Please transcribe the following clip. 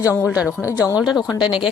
জঙ্গলটার ওখানে, ওই জঙ্গলটার ওখানটায় নাকি।